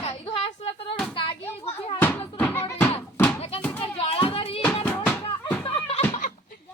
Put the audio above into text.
ಇದು ಹಾಸ್ಲತ್ತಾರ ನೋಡು, ಕಾಗಿ ಗುಬ್ಬಿ ಹಾಸ್ಲತ್ತಾರ ನೋಡ್ರಿ. ಯಾಕಂದ್ರೆ ಈ ಕಡೆ ಜೋಳ ಅದ ರೀ ಈಗ ನೋಡ್ರಿ.